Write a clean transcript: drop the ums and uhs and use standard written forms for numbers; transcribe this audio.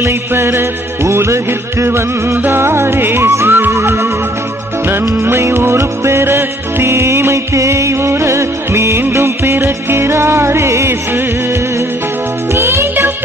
பெற உலகிற்கு வந்தாரேசு. நன்மை உருப்பெற தீமை தேய்வுற மீண்டும் பிறக்கிறாரேசு. மீண்டும்.